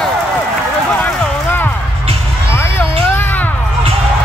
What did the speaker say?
还有啦，还有啦。